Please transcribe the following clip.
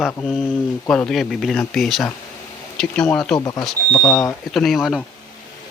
Kung ano, bibili ng pyesa. Check nyo muna to, baka ito na yung ano.